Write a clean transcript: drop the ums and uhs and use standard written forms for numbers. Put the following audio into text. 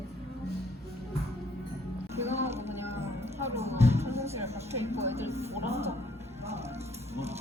개강하고 그냥 하루 청소실에 박혀있고 애들 오란적.